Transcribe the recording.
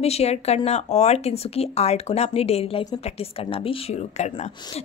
भी शेयर करना और किंत्सुगी आर्ट को ना अपनी डेली लाइफ में प्रैक्टिस करना भी शुरू करना।